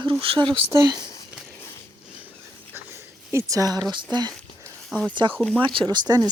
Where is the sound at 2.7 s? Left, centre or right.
Right.